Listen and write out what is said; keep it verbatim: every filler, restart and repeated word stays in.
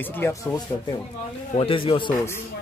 Basically आप source करते हो, what is your source?